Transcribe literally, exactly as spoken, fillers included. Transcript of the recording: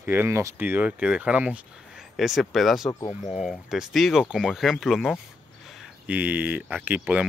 Y él nos pidió que dejáramos ese pedazo como testigo, como ejemplo, ¿no? Y aquí podemos.